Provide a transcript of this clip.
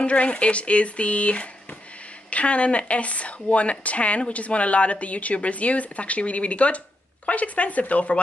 Wondering, it is the Canon S110, which is one a lot of the YouTubers use. It's actually really, really good. Quite expensive though for what